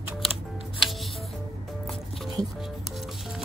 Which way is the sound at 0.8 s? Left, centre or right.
Centre.